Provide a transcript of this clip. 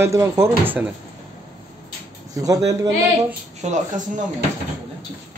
Eldiven korur mu seni? Yukarıda eldivenler var. Şöyle arkasından mı yapsak şöyle?